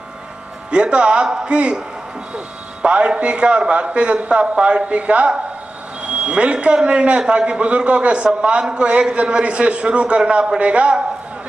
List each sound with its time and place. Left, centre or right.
0.7 s a man's voice: centre
2.8 s a man's voice: centre